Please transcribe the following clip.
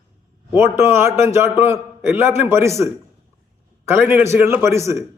ஓட்டம், ஆட்டம், சாட்டம் எல்லாத்துலேயும் பரிசு, கலை நிகழ்ச்சிகளில் பரிசு.